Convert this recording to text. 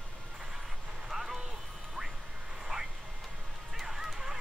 Battle 3. Fight!